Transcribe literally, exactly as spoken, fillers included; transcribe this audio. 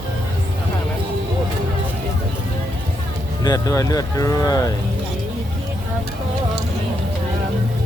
เลือดด้วยเลือดด้วย